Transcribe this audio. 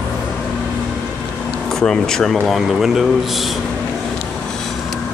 Chrome trim along the windows.